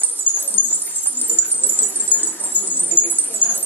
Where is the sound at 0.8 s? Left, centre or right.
Left.